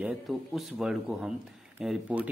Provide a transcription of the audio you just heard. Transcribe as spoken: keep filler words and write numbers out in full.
जाए तो उस वर्ड को हम रिपोर्टिंग।